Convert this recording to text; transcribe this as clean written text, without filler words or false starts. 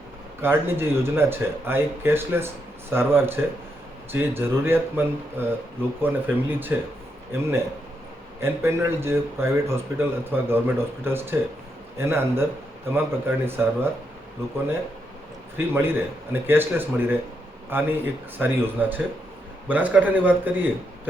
કાર્ડની જે યોજના છે, આ એક કેશલેસ સારવાર છે. જે જરૂરિયાતમંદ લોકો અને ફેમિલી છે, એમને એનપેનલ જે પ્રાઇવેટ હોસ્પિટલ અથવા ગવર્મેન્ટ હોસ્પિટલ્સ છે, એના અંદર તમામ પ્રકારની સારવાર લોકોને ફ્રી મળી રહે અને કેશલેસ મળી રહે, આની એક સારી યોજના છે. બનાસકાંઠાની વાત કરીએ તો.